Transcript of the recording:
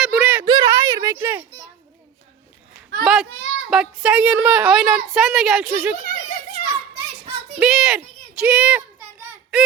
Buraya dur, hayır bekle. Bak bak sen yanıma aynen, sen de gel çocuk. 1, 2,